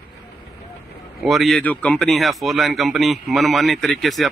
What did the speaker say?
और ये जो कंपनी है four line company मनमानी तरीके से।